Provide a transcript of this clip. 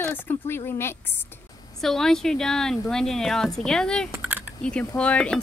It's completely mixed. So once you're done blending it all together, you can pour it into